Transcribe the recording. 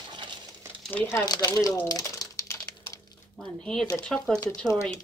We have the little one here, the Chocolatory